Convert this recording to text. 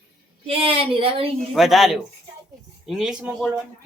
Fan એરા વળી ઇંગ્લિશમાં. વધાર્યો. ઇંગ્લિશમાં બોલવાનું.